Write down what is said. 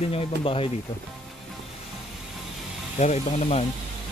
Din yung ibang bahay dito. Pero ibang naman.